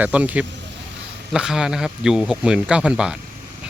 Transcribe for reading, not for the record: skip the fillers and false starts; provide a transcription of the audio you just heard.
แต่ต้นคลิป ราคานะครับอยู่ 69,000 บาท